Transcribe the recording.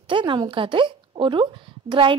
നമുക്കത് ഒരു